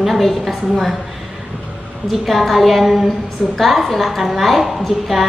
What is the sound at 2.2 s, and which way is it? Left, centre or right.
A woman's voice, centre.